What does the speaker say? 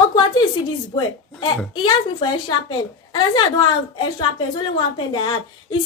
Uncle, I think you see this boy. He asked me for extra pen, and I said I don't have extra pen. It's only one pen that I have. He